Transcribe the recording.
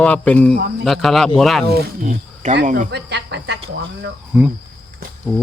ว่าเป็นอักขระโบราณ กำเอา ไปจักไปจักหอมเนาะ โอ้